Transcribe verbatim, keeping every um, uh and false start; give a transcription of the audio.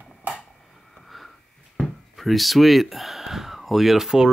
Pretty sweet. We'll get a full